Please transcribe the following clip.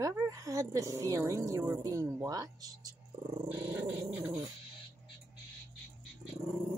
Ever had the feeling you were being watched?